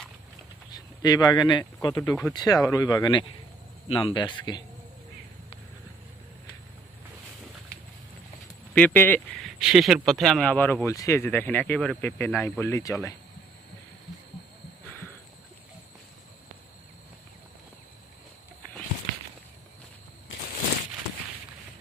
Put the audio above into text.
এই বাগানে কতটুকু হচ্ছে, আবার ওই বাগানে নামবে আজকে। পেঁপে শেষের পথে, আমি আবারও বলছি, এই যে দেখেন একেবারে পেঁপে নাই বললেই চলে।